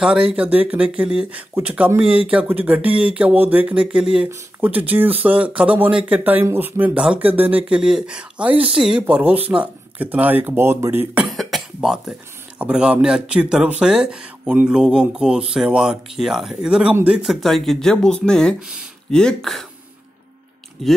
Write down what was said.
रहे क्या देखने के लिए, कुछ कमी है क्या, कुछ घटी है क्या वो देखने के लिए, कुछ चीज़ खत्म होने के टाइम उसमें डाल के देने के लिए, ऐसी परोसना कितना एक बहुत बड़ी बात है। अब्राहम ने अच्छी तरफ से उन लोगों को सेवा किया है। इधर हम देख सकते हैं कि जब उसने एक